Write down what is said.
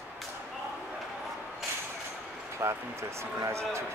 Clapping to synchronize the two.